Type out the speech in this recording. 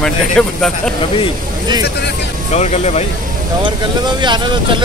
Comment करके बताना। कभी जी कवर कर ले भाई, कवर कर ले तो अभी आने तो चले।